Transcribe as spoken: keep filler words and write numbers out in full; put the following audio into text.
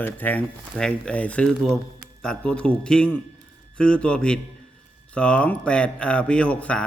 แทงแทงซื้อตัวตัดตัวถูกทิ้ง ซื้อตัวผิด สองแปดปีหกสาม